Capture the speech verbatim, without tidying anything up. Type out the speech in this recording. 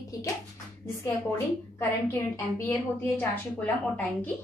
ठीक है, जिसके अकॉर्डिंग करंट की यूनिट एम्पियर होती है, चार्ज की कूलम और टाइम की।